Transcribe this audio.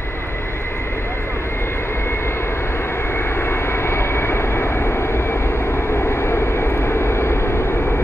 (no speech)